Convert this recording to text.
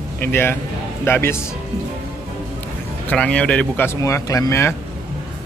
Ini dia, udah habis. Kerangnya udah dibuka semua, clamnya.